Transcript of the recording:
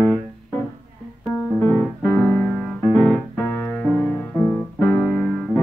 (no speech)